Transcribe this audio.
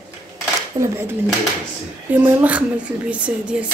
يلا بعد مني. اليوم يلا خملت البيت ديال.